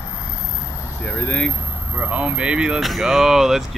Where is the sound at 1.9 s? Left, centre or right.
Centre.